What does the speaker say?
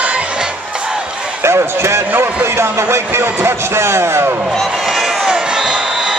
That was Chad Norfleet on the Wakefield touchdown.